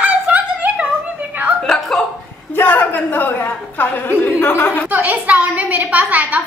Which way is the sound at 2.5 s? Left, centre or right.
Left.